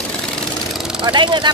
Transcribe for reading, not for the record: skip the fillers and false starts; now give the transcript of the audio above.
Ở đây người ta.